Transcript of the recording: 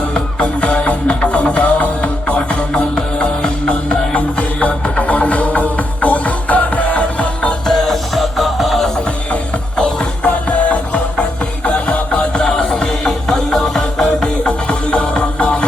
ಉಪ್ಪಿನಕಾಯಿ ನೆಕ್ಕೊಂಡ ಕ್ವಾರ್ಟರ್ ಮೇಲೆ ಇನ್ನು 90 ಬಿಟ್ಕೊಂಡು. ಕುಡುಕರೇ ನಮ್ಮ ದೇಶದ ಆಸ್ತಿ, ಅವರಿಂದಲೇ ಗೌರ್ಮೆಂಟಿಗೆ ಲಾಭ ಜಾಸ್ತಿ. ಅಯ್ಯೋ ಬೇಡಿ ಕುಡಿಯೋರನ್ನ.